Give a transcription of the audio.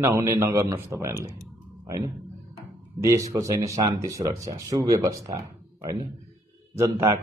नहुने नगर्नुहोस् तपाईहरुले, हैन। देशको चाहिँ शान्ति सुरक्षा सुव्यवस्था, हैन, जनताको।